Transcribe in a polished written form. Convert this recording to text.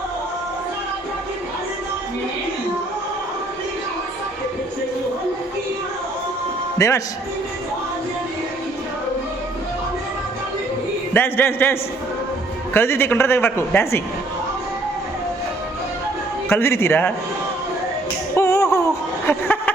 Devansh, dance dance dance. కళ్ళు తిరిగి కుండ్ర తెగబాకు dancing. కళ్ళు తిరిగితీరా? ఓహో.